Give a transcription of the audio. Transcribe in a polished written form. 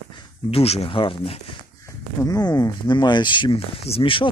Дуже гарне. Ну, немає з чим змішати.